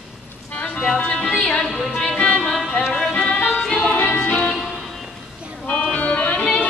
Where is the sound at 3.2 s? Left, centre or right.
Left.